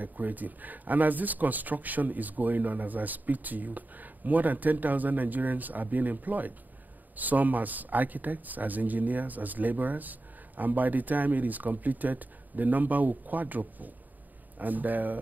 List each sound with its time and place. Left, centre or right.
0.0 s speech: right